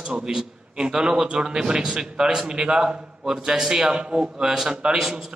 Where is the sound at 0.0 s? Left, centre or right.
Centre.